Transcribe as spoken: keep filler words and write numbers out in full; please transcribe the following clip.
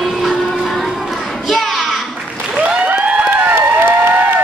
Yeah!